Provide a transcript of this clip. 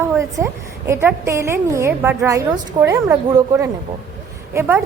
হয়েছে। এটা টেলে নিয়ে বা ড্রাই রোস্ট করে আমরা গুঁড়ো করে নেব। এবার